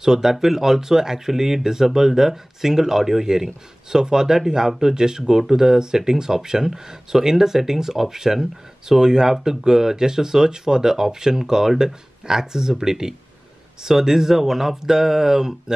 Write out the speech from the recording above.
So that will also actually disable the single audio hearing. So for that you have to just go to the settings option. So in the settings option, so you have to go just to search for the option called accessibility. So this is one of the